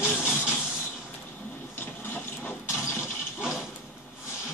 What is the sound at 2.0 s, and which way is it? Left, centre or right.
Printer, left.